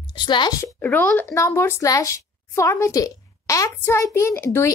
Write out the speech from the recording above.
slash roll number slash ফরম্যাটে 1632।